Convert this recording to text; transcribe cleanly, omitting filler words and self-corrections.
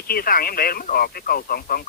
ขี่ช้างยามใดมันออกแต่ 92 29